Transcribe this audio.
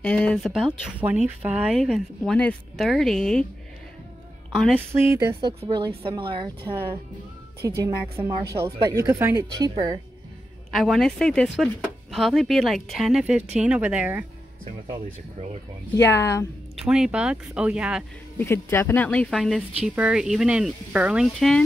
Is about 25 and one is 30. Honestly, this looks really similar to TJ Maxx and Marshalls, but you could find it cheaper. I want to say this would probably be like 10 to 15 over there. Same with all these acrylic ones. Yeah, 20 bucks. Oh yeah, you could definitely find this cheaper even in Burlington.